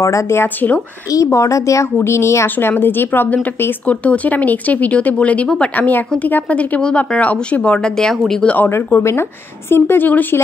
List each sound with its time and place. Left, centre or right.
0.0 s speech: left
0.6 s a woman's voice: left
1.1 s speech: left
2.5 s a woman's voice: left; by 8.5 s centre
8.5 s speech: left